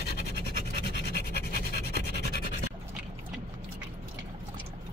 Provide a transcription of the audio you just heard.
(no speech)